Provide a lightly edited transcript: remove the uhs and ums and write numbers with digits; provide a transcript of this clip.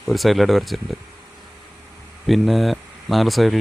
ഒരു സൈഡിലായിട്ട് വരച്ചിട്ടുണ്ട്. പിന്നെ നാല് സൈഡിൽ.